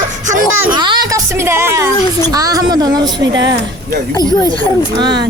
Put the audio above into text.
한 방에. 아, 아깝습니다. 아, 한 번 더 남았습니다. 아, 이거에 사람. 아.